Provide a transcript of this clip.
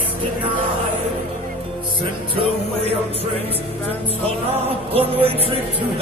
Denied. Sent away on trains, sent on a one-way trip to.